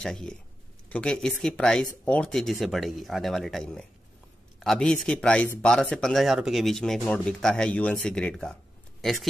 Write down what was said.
चाहिए, क्योंकि इसकी प्राइस और तेज़ी से बढ़ेगी आने वाले टाइम में। अभी इसकी प्राइस 12 से 15 हज़ार रुपये के बीच में एक नोट बिकता है यूएनसी ग्रेड का। इसकी।